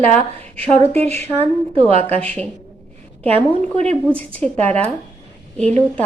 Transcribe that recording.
শরতের শান্ত আকাশে। কেমন করে বুঝছে তারা এলো।